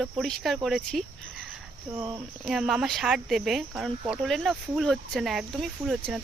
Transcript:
পরিষ্কার করেছি। তো মামা সার দেবে, কারণ পটলের না ফুল হচ্ছে না, একদমই ফুল হচ্ছে না।